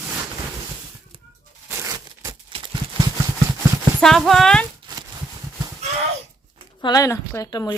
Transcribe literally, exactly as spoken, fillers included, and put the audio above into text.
সাফান ফালাই না, কয়েকটা মুড়ি।